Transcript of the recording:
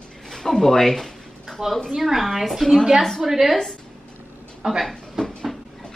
Oh boy. Close your eyes. Can you guess what it is? Okay.